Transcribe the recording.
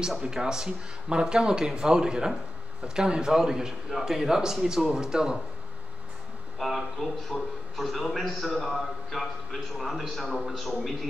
Applicatie, maar het kan ook eenvoudiger, hè? Het kan eenvoudiger. Ja. Kan je daar misschien iets over vertellen? Klopt, voor veel mensen gaat het een beetje onhandig zijn om met zo'n meeting.